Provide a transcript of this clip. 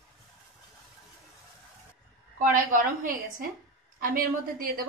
কড়াই গরম হয়ে গেছে, আমি এর মধ্যে দিয়ে দেব।